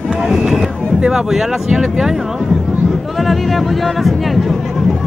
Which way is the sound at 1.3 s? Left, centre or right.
Centre.